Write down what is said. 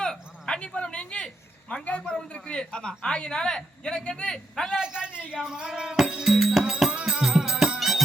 கன்னிப்பரம் நீங்கி மங்கைப்புறம் வந்திருக்கிறீர். ஆமா. ஆகினால எனக்கென்று நல்ல கன்னிகா.